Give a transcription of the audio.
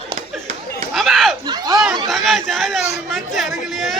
ஆமா, தங்கா சாரி, மனசு இறங்கலையே.